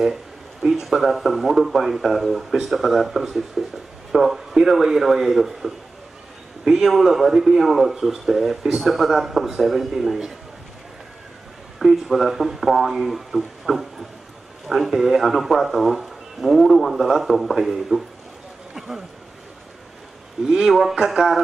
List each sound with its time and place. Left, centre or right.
0.0 s speech: centre
11.8 s speech: centre
13.7 s a sound: centre
14.7 s speech: centre
18.8 s a sound: centre
20.4 s speech: centre